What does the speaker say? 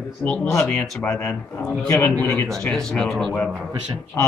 We'll have the answer by then. Kevin, when he gets a chance to go to the web.